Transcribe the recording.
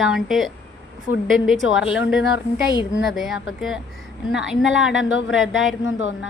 എന്നിട്ട് ഫുഡുണ്ട് ചോറെല്ലാം ഉണ്ട് എന്ന് പറഞ്ഞിട്ടാണ് ഇരുന്നത്. അപ്പൊക്ക് ഇന്നലെ അവിടെ എന്തോ വ്രതമായിരുന്നു തോന്നുന്നു.